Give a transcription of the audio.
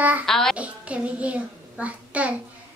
Ahora este video va a estar.